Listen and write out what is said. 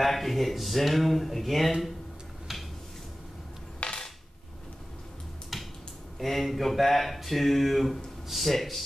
Back and hit zoom again. And go back to 6.